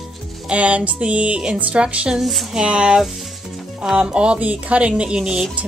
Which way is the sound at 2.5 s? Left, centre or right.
Centre.